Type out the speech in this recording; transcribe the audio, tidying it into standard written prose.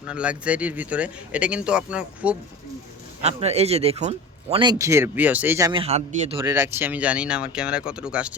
আপনার লাক্সারির ভিতরে এটা কিন্তু আপনার খুব, আপনার এই যে দেখুন অনেক ঘের বিয়স। এই যে আমি হাত দিয়ে ধরে রাখছি, আমি জানি না আমার ক্যামেরা কতটুকু আসছে।